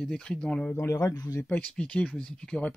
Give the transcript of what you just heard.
Est décrite dans les règles, je vous ai pas expliqué, je vous expliquerai.